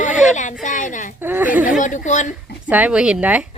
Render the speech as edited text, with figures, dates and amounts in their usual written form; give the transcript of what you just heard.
ได้หลานชายน่ะเห็นแล้วบ่ทุกคน ซ้ายบ่เห็นได้